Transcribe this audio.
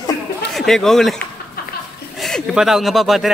டேய் கோகுல், இப்பதான் அவங்க அப்பா பார்த்துட்டு.